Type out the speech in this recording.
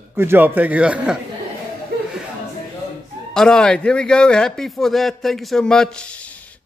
Good job, thank you. All right, here we go. Happy for that. Thank you so much.